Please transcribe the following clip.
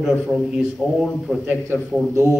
from his own protector for those.